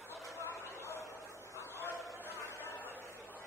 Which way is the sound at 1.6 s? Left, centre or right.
Left.